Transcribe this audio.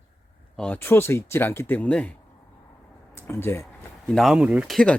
추워서 익질 않기 때문에 이제 이 나무를 캐가.